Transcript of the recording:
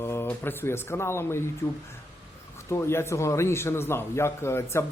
Працює з каналами YouTube. Я цього раніше не знав, як ця.